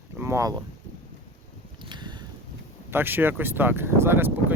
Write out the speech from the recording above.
Мало. Так що якось так. Зараз покажу.